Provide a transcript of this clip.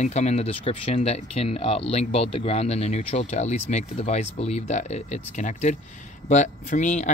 Link them in the description that can link both the ground and the neutral to at least make the device believe that it's connected. But for me,